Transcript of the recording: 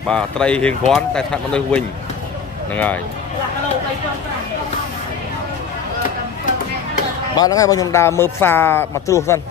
បាទត្រីរៀងគ្រាន់តែស្ងាត់មនុស្សវិញហ្នឹងហើយបាទហ្នឹងហើយបងខ្ញុំដើរមើលផ្សារមកត្រួសសិន។